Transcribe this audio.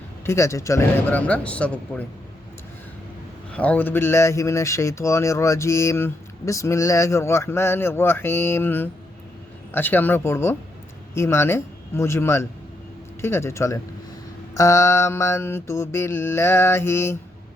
ঠিক আছে, চলেন এবার আমরা সবক পড়ি। আউযু বিল্লাহি মিনাশ শাইতানির রাজিম, বিসমিল্লাহির রহমানির রহিম। আজকে আমরা পড়ব ইমানে মুজমাল। ঠিক আছে, চলেন। আমানতু বিল্লাহি।